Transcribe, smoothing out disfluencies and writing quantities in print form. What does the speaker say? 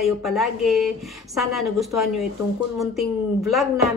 Kayo palagi. Sana nagustuhan nyo itong munting vlog namin.